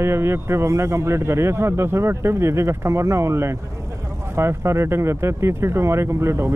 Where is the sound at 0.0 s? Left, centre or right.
Right.